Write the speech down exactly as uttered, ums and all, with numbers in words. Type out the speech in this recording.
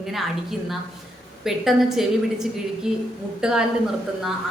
ഇങ്ങനെ അടിക്കുന്ന, പെട്ടെന്ന് ചെവി പിടിച്ച് കിഴുക്കി മുട്ടുകാലിൽ നിർത്തുന്ന.